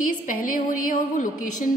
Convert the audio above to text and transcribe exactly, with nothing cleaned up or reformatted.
चीज़ पहले हो रही है और वो लोकेशन।